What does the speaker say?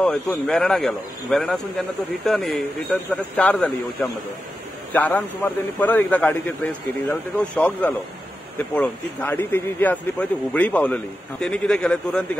हितून वेर्णा गेलो. वेर्णासून जेन्ना तो रिटर्न ताका 4 जाली येवच्या म्हणसर 4 सुमार तेणी परत एकदा गाडीची ट्रेस केली जाल्यार तेजो शॉक जालो ते पळोवन. ती गाडी तेजी जी आसली पळय ती हुबळी पावलेली. तेणी कितें केलें, तुरंत ती.